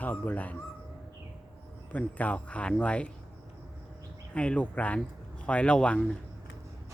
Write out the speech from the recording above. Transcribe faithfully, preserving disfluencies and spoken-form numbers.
ฒ่าโบราณ เพิ่นกล่าวขานไว้ ให้ลูกหลานคอยระวังนะ